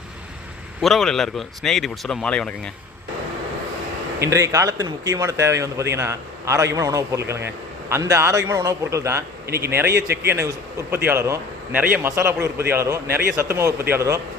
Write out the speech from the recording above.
உறவுகள் எல்லாருக்கும் சிநேகிதி ஃபுட்ஸோட மாலை வணக்கங்க. இன்றைய காலத்தின் முக்கியமான தேவை வந்து பார்த்திங்கன்னா ஆரோக்கியமான உணவுப் பொருட்களுங்க. அந்த ஆரோக்கியமான உணவுப் பொருட்கள் தான் இன்றைக்கி நிறைய செக்கு எண்ணெய் உற்பத்தியாளரும், நிறைய மசாலா பொடி உற்பத்தியாளரும், நிறைய சத்துமாவு உற்பத்தியாளரும்.